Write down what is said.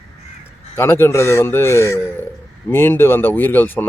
கணக்குன்றது வந்து மீண்டு வந்த உயிர்கள் சொன்ன.